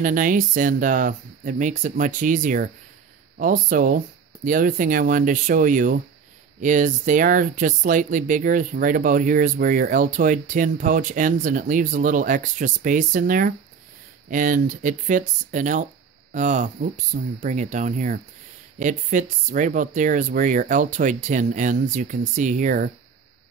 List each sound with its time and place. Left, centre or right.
0.0 s speech: right